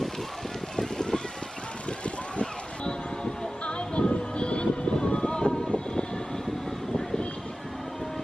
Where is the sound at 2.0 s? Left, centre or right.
Left.